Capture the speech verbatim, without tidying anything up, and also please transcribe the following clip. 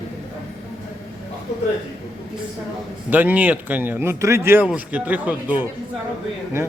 А хто третій тут? Да нет, конечно. Ну, три девушки, три хот-дог. Не?